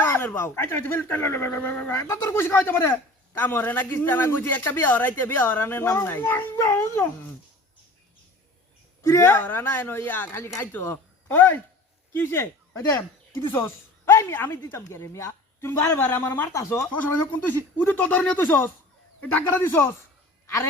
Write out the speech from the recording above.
বাউ। আচ্ছা আচ্ছা, তোর খুশি খাওয়াইতে পারে। কামরে না কিস্তা না গুছি একটা বিয়া হরাইতে বিয়া হরানোর নাম নাই। কি রে? বিয়া হরা নাই ন ইয়া খালি খাইতো। এই। কি হইছে? এই দেন কি দিছস? এই মিয়া, আমি দিতাম কে রে মিয়া, তুমি বারবার আমার মারতাছো। সমস্যা নাই, কোন তুইছি উদি তোর ধরে নিয়ে তুইছস, এই ডাক্তার দিছস। আরে।